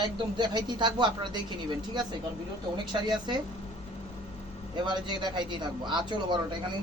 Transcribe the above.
একদম দেখাইতেই থাকবো, আপনারা দেখে নেবেন, ঠিক আছে? কারণ ভিডিওতে অনেক শাড়ি আছে, এবারে যে দেখাইতেই থাকবো। আঁচল বড়টা এখানে।